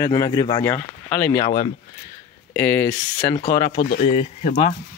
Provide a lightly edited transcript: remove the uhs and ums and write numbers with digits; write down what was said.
Do nagrywania, ale miałem. Z Sencora chyba.